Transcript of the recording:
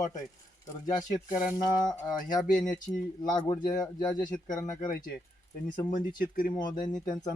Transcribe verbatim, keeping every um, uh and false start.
Plot आहे. तर ज्या शेतकऱ्यांना अ, ह्या बेण्याची लागवड ज्या ज्या ज्या शेतकऱ्यांना करायची आहे, त्यांनी संबंधित शेतकरी महोदयांनी त्यांचा.